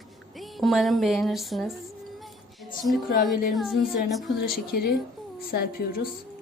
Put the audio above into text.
Umarım beğenirsiniz. Evet, şimdi kurabiyelerimizin üzerine pudra şekeri serpiyoruz.